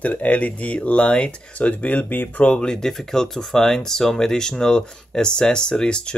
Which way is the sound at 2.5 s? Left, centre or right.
Centre.